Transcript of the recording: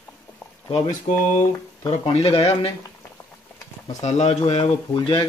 तो अब इसको थोड़ा पानी लगाया हमने, मसाला जो है वो फूल जाएगा।